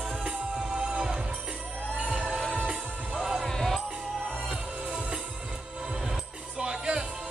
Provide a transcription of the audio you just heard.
So I guess.